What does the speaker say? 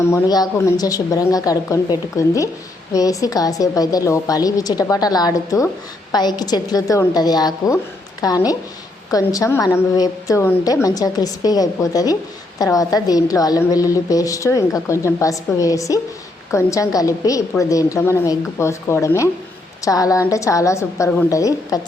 మునగాకు మంచిగా శుభ్రంగా కడుక్కొని పెట్టుకుంది. వేసి కాసేపు అయితే లోపాలి. ఇవి చిటపటలాడుతూ పైకి చెట్లుతూ ఉంటుంది ఆకు, కానీ కొంచెం మనం వేపుతూ ఉంటే మంచిగా క్రిస్పీగా అయిపోతుంది. తర్వాత దీంట్లో అల్లం వెల్లుల్లి పేస్టు ఇంకా కొంచెం పసుపు వేసి కొంచెం కలిపి ఇప్పుడు దీంట్లో మనం ఎగ్ పోసుకోవడమే. చాలా అంటే చాలా సూపర్గా ఉంటుంది.